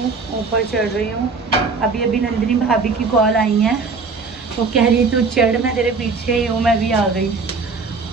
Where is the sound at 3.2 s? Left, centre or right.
Centre.